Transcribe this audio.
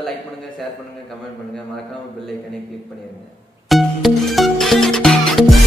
Like பண்ணுங்கள், share பண்ணுங்கள், comment பண்ணுங்கள். மறக்காமல் பெல் ஐக்கனை கிளிக் பண்ணிடுங்க.